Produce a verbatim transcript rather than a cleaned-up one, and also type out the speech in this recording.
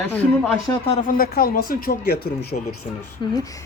Yani şunun aşağı tarafında kalmasın, çok yatırmış olursunuz. Hı hı.